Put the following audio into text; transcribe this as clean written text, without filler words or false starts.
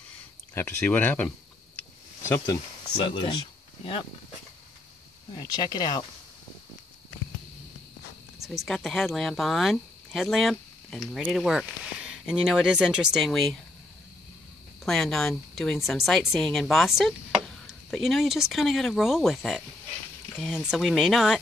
Have to see what happened. Something let loose. Yep. We're going to check it out. So he's got the headlamp on. Headlamp and ready to work. And you know, it is interesting. We planned on doing some sightseeing in Boston, but you know, you just kind of got to roll with it. And so we may not.